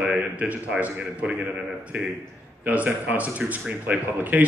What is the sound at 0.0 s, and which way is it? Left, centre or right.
A man's voice, centre.